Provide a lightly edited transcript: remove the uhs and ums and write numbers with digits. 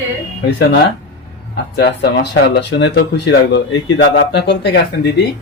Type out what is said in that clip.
হয়েছে না? আচ্ছা আচ্ছা, মাশাআল্লাহ, শুনে তো খুশি লাগলো। এই কি দাদা, আপনার কোথা থেকে আসছেন দিদি?